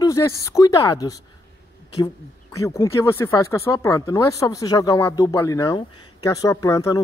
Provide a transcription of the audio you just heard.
Esses cuidados com que você faz com a sua planta. Não é só você jogar um adubo ali não, que a sua planta não.